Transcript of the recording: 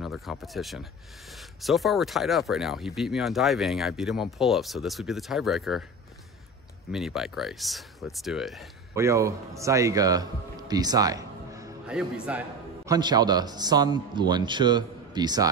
Another competition. So far, we're tied up right now. He beat me on diving. I beat him on pull-ups. So this would be the tiebreaker. Mini bike race. Let's do it. 我有再一个比赛，还有比赛？很小的三轮车比赛。